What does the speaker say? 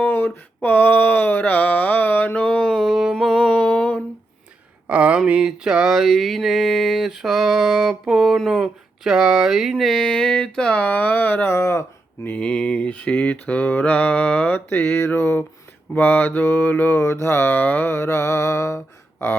পরানো মন। আমি চাইনে স্বপন, চাইনে তারা, নিশীথ রাতের বাদল ধারা।